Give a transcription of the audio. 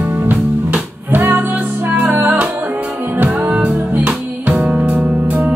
There's a shadow hanging over me.